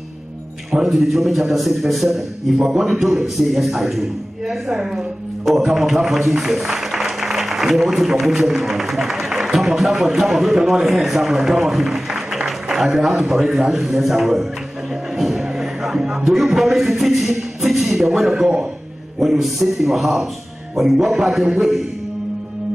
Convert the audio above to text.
According to Deuteronomy chapter 6, verse 7. If you are going to do it, say, "Yes, I do." Yes, I will. Oh, come on, clap for Jesus. Come on, clap for, come on, give the Lord a hand somewhere. Come on. I don't have to correct it. Yes, I will. Do you promise to teach him the word of God when you sit in your house, when you walk by the way?